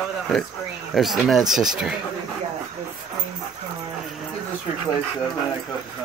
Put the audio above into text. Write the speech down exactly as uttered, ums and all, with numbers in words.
There, there's the mad sister. Just replace that. I've done that a couple times.